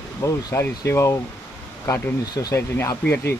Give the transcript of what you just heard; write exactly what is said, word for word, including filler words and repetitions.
બહુ સારી સેવાઓ કાર્ટૂનિસ્ટ સોસાયટીને આપી હતી.